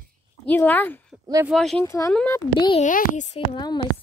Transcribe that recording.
E lá, levou a gente lá numa BR, sei lá, uma